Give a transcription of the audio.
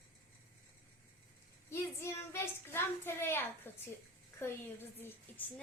125 gram tereyağı koyuyoruz ilk içine.